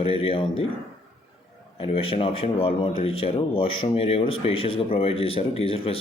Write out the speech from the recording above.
Area ఉంది. And western option wall mounted ఇచ్చారు. Washroom area కూడా స్పేషియస్గా ప్రొవైడ్ చేశారు. గీజర్.